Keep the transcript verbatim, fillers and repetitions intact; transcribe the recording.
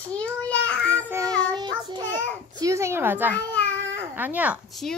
지우야 하면 어떡해? 지우 생일 맞아. 엄마야. 아니야, 지우.